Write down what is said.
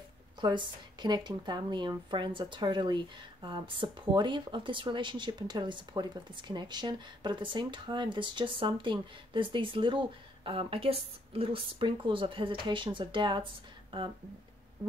Close connecting family and friends are totally supportive of this relationship and totally supportive of this connection. But at the same time, there's just something, there's these little, I guess, little sprinkles of hesitations or doubts.